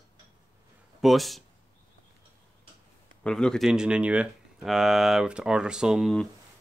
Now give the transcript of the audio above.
But we'll have a look at the engine anyway. We have to order some.